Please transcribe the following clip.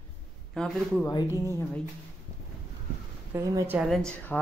यहाँ पे तो कोई वाइट ही नहीं है भाई। कहीं मैं चैलेंज।